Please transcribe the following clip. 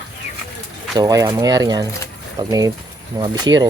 So kaya ang mangyayari niyan, pag may mga bisiro.